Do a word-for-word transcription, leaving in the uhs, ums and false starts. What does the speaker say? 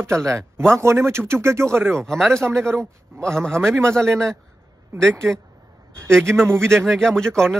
चल रहा है, वहां कोने में छुप छुप के क्यों कर रहे हो? हमारे सामने करो, हम हमें भी मजा लेना है देख के। एक दिन मैं मूवी देखने गया, मुझे कॉर्नर।